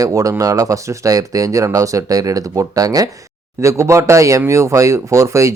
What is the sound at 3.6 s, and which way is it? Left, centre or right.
Speech, right.